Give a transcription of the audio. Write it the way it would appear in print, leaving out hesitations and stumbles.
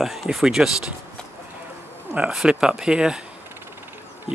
If we just flip up here, you